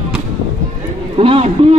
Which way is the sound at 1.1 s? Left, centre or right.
Right.